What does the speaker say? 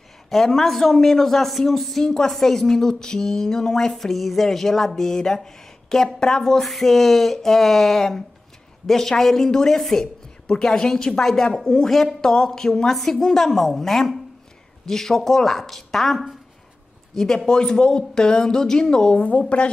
É mais ou menos assim uns 5 a 6 minutinhos, não é freezer, é geladeira, que é pra você deixar ele endurecer. Porque a gente vai dar um retoque, uma segunda mão, né? De chocolate, tá? E depois voltando de novo pra